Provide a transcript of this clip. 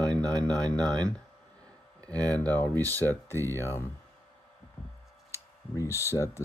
9999, and I'll reset the